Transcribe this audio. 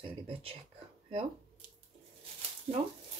Libeček, jo? No.